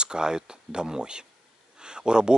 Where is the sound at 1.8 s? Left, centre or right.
Right.